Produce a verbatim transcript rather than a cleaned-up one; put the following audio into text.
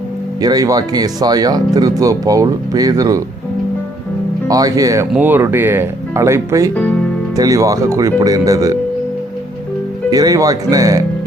இறைவாக்கினர் எசாயா, திருத்துவ பவுல், பேதுரு ஆகிய மூவருடைய அழைப்பை தெளிவாக குறிப்பிடுகின்றது. இறைவாக்கின.